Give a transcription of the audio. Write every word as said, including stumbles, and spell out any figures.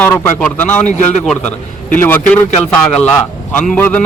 ಸಾವಿರ ರೂಪಾಯಿ ಕೊಡ್ತಾನೆ, ಅವನಿಗೆ ಜಲ್ದಿ ಕೊಡ್ತಾರೆ. ಇಲ್ಲಿ ವಕೀಲರ ಕೆಲಸ ಆಗಲ್ಲ ಅನ್ಬೋದನ್ನ.